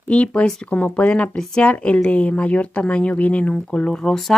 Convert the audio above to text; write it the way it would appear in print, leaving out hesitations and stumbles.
Y pues como pueden apreciar, el de mayor tamaño viene en un color rosa.